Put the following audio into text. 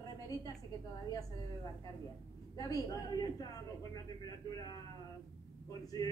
Remerita, así que todavía se debe bancar bien. David. Todavía estamos con una temperatura considerable.